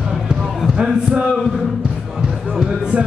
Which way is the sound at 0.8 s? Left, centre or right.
Right.